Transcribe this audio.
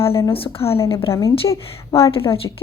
సుఖాలని భ్రమించి వాటిలో చిక్కి.